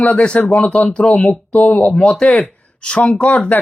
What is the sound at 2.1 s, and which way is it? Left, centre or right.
Speech, centre.